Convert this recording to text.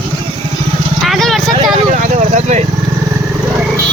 આગળ વરસાદ ચાલુ. આગળ વરસાદ નહીં.